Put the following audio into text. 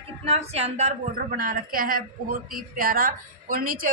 कितना शानदार बॉर्डर बना रखा है, बहुत ही प्यारा। और नीचे।